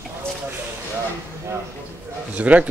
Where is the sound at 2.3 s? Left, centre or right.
Centre.